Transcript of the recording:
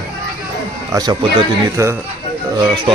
अशा पद्धतीने इथं स्टॉल.